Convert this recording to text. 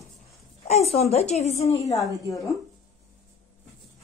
En sonda cevizini ilave ediyorum.